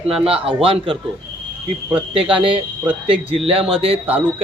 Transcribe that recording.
आव्हान करतो की प्रत्येकाने प्रत्येक जिल्ह्यामध्ये, तालुक्या.